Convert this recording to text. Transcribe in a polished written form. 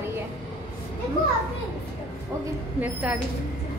रही है। Okay, lift आ गई।